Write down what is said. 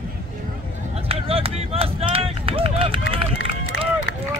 That's good rugby, Mustangs. Good stuff, guys.